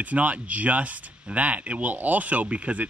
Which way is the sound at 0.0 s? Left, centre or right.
Right.